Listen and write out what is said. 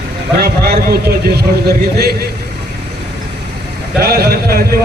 మనం ప్రారంభోత్సవం చేసుకోవడం జరిగింది. చాలా సంతోషం.